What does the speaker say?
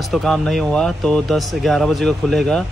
तो काम नहीं हुआ तो 10-11 बजे को खुलेगा।